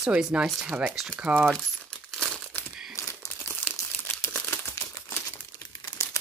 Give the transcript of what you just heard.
It's always nice to have extra cards.